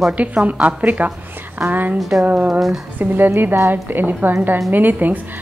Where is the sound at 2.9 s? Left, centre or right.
Right.